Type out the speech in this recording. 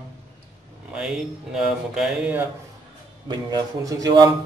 Máy, một cái bình phun sương siêu âm.